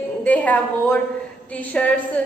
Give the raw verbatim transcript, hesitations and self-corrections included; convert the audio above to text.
They have wore t-shirts.